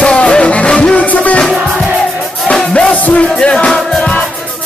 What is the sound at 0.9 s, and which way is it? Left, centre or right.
Music, left.